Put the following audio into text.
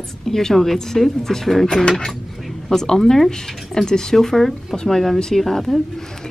Hier zo'n rit zit. Het is weer een keer wat anders. En het is zilver. Past mooi bij mijn sieraden.